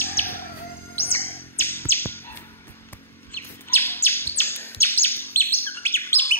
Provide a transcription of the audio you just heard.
(no speech)